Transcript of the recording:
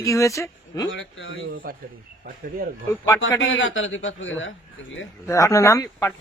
কি হয়েছে? আপনার নাম?